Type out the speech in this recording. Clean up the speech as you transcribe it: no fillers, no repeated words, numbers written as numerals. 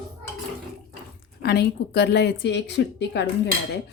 आणि कुकरला याची एक शिट्टी काढून घेणार आहे.